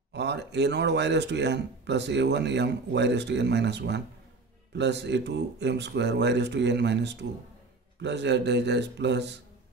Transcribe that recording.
Or a naught y raised to n plus a1 m y raised to n minus 1 plus a2 m square y raised to n minus 2 plus dash dash dash plus.